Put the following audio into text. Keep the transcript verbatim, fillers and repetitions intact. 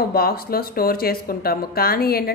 బాక్స్లో స్టోర్ చేసుకుంటాము. కానీ ఏంటంటే